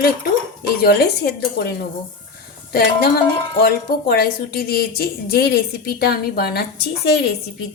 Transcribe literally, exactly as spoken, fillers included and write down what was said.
একটু এই জলে সেদ্ধ করে নেব। তো একদম আমি অল্প কড়াইশুঁটি দিয়েছি। যে রেসিপিটা আমি বানাচ্ছি সেই রেসিপি।